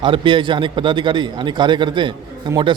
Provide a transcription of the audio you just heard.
RPIचे अनेक पदाधिकारी आणि कार्यकर्ते मोठ्या.